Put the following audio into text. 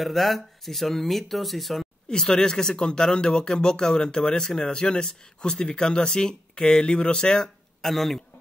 Verdad, si son mitos, si son historias que se contaron de boca en boca durante varias generaciones, justificando así que el libro sea anónimo.